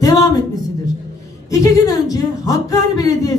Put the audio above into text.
Devam etmesidir. 2 gün önce Hakkari Belediyesi